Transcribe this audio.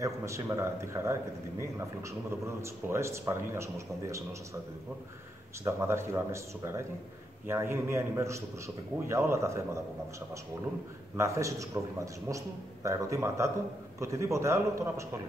Έχουμε σήμερα τη χαρά και την τιμή να φιλοξενούμε τον πρόεδρο της ΠΟΕΣ, της Πανελλήνιας Ομοσπονδίας Ενώσεων Στρατιωτικών, συνταγματάρχη Ανέστη Τσουκαράκη, για να γίνει μια ενημέρωση του προσωπικού για όλα τα θέματα που μας απασχολούν, να θέσει τους προβληματισμούς του, τα ερωτήματά του και οτιδήποτε άλλο τον απασχολεί.